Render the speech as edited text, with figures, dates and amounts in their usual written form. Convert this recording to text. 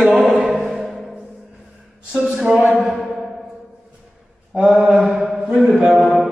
A like, subscribe, ring the bell.